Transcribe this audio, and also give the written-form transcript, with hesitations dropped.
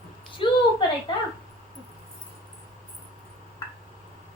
Super ಆಯ್ತಾ?